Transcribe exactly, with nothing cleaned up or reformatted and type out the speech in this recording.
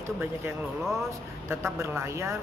Itu banyak yang lolos, tetap berlayar.